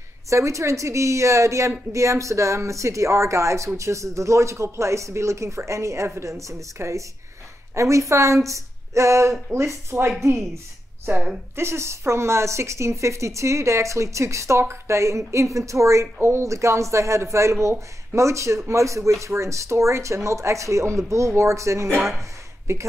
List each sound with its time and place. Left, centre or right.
0.3 s a woman's voice: right